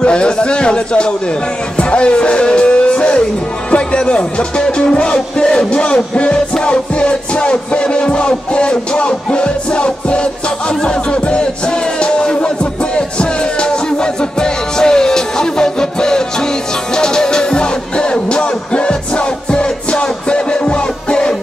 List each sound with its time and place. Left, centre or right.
0.0 s a man's voice: left
1.8 s music: left
3.7 s speech: left
5.1 s music: centre